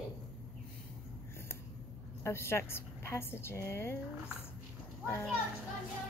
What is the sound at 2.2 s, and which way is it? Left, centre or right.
A woman's voice, left.